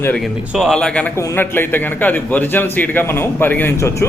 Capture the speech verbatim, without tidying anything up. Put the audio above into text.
జరిగింది. సో అలా గనక ఉన్నట్లయితే గనక అది ఒరిజినల్ సీడ్గా మనం పరిగణించవచ్చు.